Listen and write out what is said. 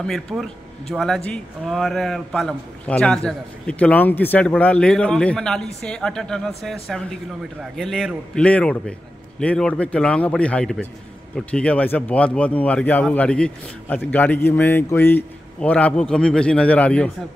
हमीरपुर, ज्वालाजी और पालमपुर, चार जगह पे। ये केलोंग की साइड पड़ा, ले मनाली से अटल टनल से 70 किलोमीटर आगे, लेह रोड पे। लेह रोड पे केलोंग है, बड़ी हाइट पे। तो ठीक है भाई साहब, बहुत बहुत मुबारक है आपको गाड़ी की। अच्छा, गाड़ी की में कोई और आपको कमी पेशी नज़र आ रही हो?